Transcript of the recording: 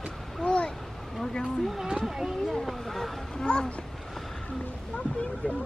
What? We're going.